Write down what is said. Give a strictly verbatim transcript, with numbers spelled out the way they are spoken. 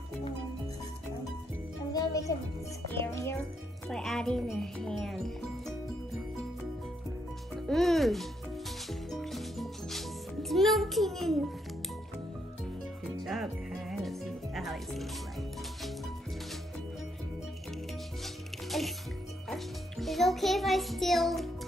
Um, I'm gonna make it scarier by adding a hand. Mmm. It's melting in. Good job, Kai. Let's see what Allie's looks like. It's, is it okay if I steal?